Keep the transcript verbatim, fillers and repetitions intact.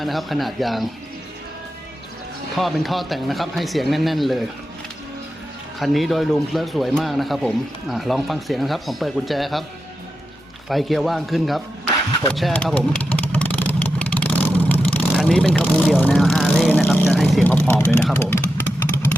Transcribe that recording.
นะครับ ขนาดยาง ท่อเป็นท่อแต่งนะครับ ให้เสียงแน่น ๆ เลย คันนี้โดยรวมแล้วสวยมากนะครับผมอลองฟังเสียงนะครับ ผมเปิดกุญแจครับ ไฟเกียร์ว่างขึ้นครับ กดแช่ครับผม คันนี้เป็นคาบูเดี่ยวแนวฮาร์เลย์นะครับ จะให้เสียงหอบๆเลยนะครับผม